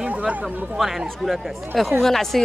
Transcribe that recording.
Marka ma ku qanceen iskuulaadkaas? Way ku qanacsan.